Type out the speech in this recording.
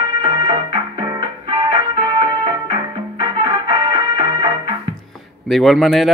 De igual manera,